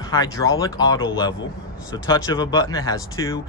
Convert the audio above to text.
Hydraulic auto level. So touch of a button, it has two.